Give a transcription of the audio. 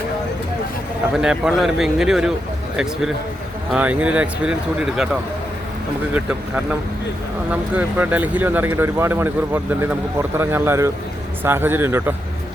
അപ്പോൾ നേപ്പാളിൽ വരുമ്പോൾ ഇങ്ങനെ ഒരു എക്സ്പീരിയൻസ് കൂടി എടുക്കാം കേട്ടോ, നമുക്ക് കിട്ടും. കാരണം നമുക്ക് ഇപ്പോൾ ഡൽഹിയിൽ വന്നിറങ്ങിയിട്ട് ഒരുപാട് മണിക്കൂർ പുറത്തുണ്ടെങ്കിൽ നമുക്ക് പുറത്തിറങ്ങാനുള്ള ഒരു സാഹചര്യം ഉണ്ട് കേട്ടോ.